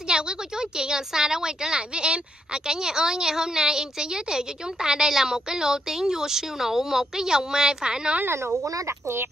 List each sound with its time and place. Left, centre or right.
0.1 s a woman's voice: centre
8.3 s speech: right
8.6 s speech: right
9.0 s speech: right